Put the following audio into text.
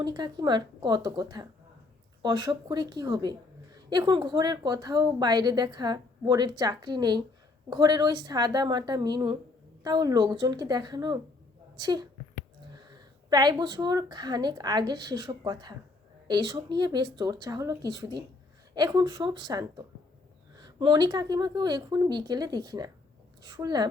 মণি কাকিমার কত কথা, অসব করে কি হবে? এখন ঘরের কথাও বাইরে দেখা, বরের চাকরি নেই, ঘরের ওই সাদা মাটা মিনু, তাও লোকজনকে দেখানো, ছি। প্রায় বছর খানেক আগের সেসব কথা। এইসব নিয়ে বেশ চর্চা হলো কিছুদিন, এখন সব শান্ত। মণি কাকিমাকেও এখন বিকেলে দেখি না। শুনলাম।